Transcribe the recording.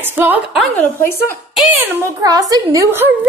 Next vlog, I'm gonna play some Animal Crossing New Horizons.